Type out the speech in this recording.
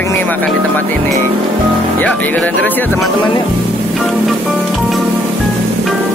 Nih makan di tempat ini. Yuk, ikutin terus ya teman-teman yuk.